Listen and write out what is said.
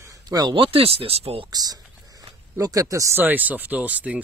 Well, what is this, folks? Look at the size of those things.